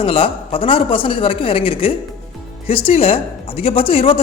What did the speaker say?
16% வரைக்கும் இறங்கியிருக்கு. ஹிஸ்ட்ரியில் அதிகபட்சம் 25.